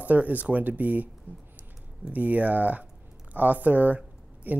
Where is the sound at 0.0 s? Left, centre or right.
Right.